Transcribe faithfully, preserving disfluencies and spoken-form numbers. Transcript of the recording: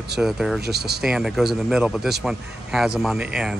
So that they're just a stand that goes in the middle, but this one has them on the end.